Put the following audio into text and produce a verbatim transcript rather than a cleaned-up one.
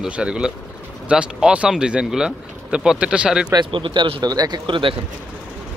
শাড়িগুলো, just awesome ডিজাইনগুলো। তো প্রত্যেকটা শাড়ির প্রাইস পড়বে তেরোশো টাকা। এক এক করে দেখেন।